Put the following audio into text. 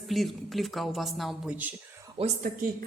Плівка у вас на обличчі. Ось такий.